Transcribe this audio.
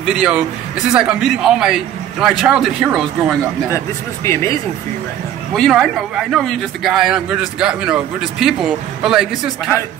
Video. This is like I'm meeting all my childhood heroes growing up now. This must be amazing for you right now. Well, you know, I know you're just a guy, and we're just a guy. You know, we're just people. But like, it's just.